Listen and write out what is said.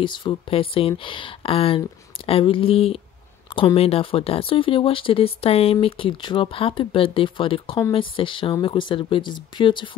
Peaceful person, and I really commend her for that. So if you watch to this time, make you drop happy birthday for the comment section. Make we celebrate this beautiful.